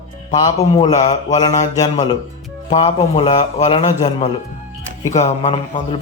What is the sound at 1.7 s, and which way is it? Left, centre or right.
A man's voice, centre.